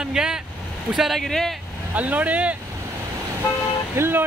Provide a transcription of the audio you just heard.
ನಮಗೆ ಹುಷಾರಾಗಿರಿ. ಅಲ್ಲಿ ನೋಡಿ, ಇಲ್ಲಿ ನೋಡಿ.